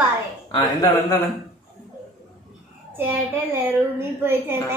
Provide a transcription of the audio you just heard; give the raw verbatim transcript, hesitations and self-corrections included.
ആ, എന്താണ് എന്താണ്? ചേട്ടൻ റൂമിൽ പോയി.